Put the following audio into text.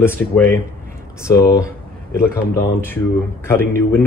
Way. So it'll come down to cutting new windows.